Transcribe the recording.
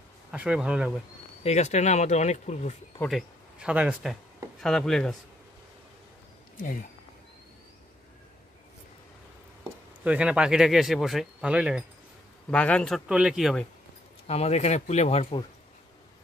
আসলে ভালো লাগবে। এই গাছটায় না আমাদের অনেক ফুল ফোটে, সাদা গাছটায়, সাদা ফুলের গাছ। এই তো এখানে পাখিটাকে এসে বসে, ভালোই লাগে। বাগান ছোট্ট হলে কী হবে, আমাদের এখানে ফুলে ভরপুর।